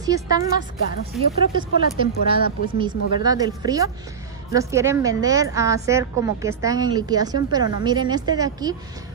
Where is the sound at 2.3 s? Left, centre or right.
Centre.